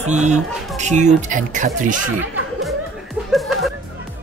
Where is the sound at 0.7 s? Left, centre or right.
Right.